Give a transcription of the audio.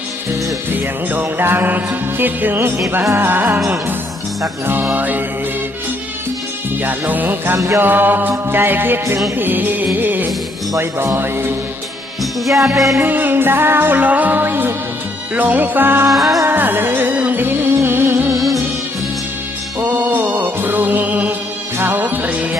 ชื่อเสียงโด่งดังคิดถึงที่บ้างสักหน่อย อย่าหลงคำยอใจคิดถึงพี่ บ่อยๆอย่าเป็นดาวลอย หลงฟ้า ลืมดิน โอ้ กรุง เขาเปรีย